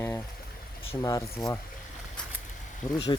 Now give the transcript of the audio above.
Przymarzła. Róży.